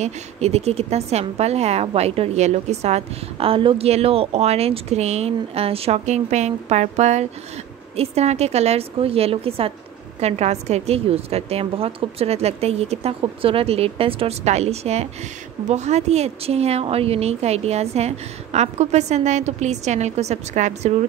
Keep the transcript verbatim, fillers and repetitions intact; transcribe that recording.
ये देखिए कितना सिंपल है वाइट और येलो के साथ। आ, लोग yellow, orange, green, shocking pink, purple, इस तरह के कलर्स को येलो के साथ कंट्रास्ट करके यूज़ करते हैं, बहुत खूबसूरत लगता है। ये कितना खूबसूरत, लेटेस्ट और स्टाइलिश है, बहुत ही अच्छे हैं और यूनिक आइडियाज़ हैं। आपको पसंद आए तो प्लीज़ चैनल को सब्सक्राइब ज़रूर।